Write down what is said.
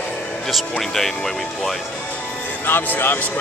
Disappointing day in the way we played. And obviously, the obvious